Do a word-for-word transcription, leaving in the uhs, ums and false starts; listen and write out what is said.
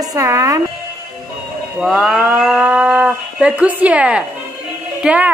Sam. Wah, bagus ya. Dah.